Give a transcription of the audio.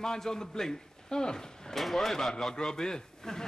Mine's on the blink. Oh, don't worry about it. I'll grow a beard.